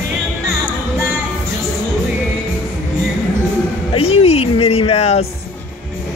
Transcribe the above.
Are you eating Minnie Mouse?